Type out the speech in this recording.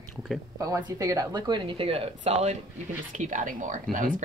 Okay. But once you figured out liquid and you figured out solid, you can just keep adding more. And that was